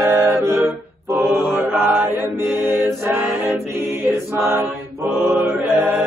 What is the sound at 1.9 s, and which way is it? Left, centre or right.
A capella, right.